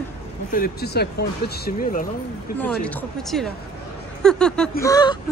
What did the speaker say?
Les petits sacs, prends un petit, c'est mieux là, non? Plus petit. Non, il est trop petit là.